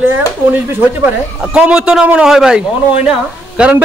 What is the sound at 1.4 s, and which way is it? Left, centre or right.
A woman's voice, centre.